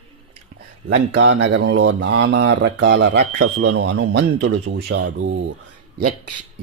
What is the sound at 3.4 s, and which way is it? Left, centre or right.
Speech, right.